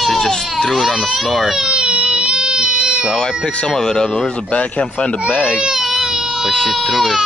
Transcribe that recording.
She just threw it on the floor. So I picked some of it up. Where's the bag? I can't find the bag. But she threw it.